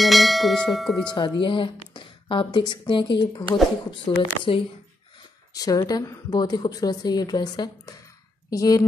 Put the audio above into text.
मैंने पूरी शर्ट को बिछा दिया है। आप देख सकते हैं कि ये बहुत ही खूबसूरत सी शर्ट है, बहुत ही खूबसूरत से ये ड्रेस है। ये।